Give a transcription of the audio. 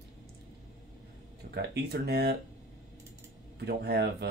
We've got Ethernet. We don't have